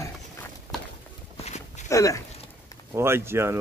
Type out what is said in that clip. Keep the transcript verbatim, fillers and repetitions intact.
Elə. Vay canım.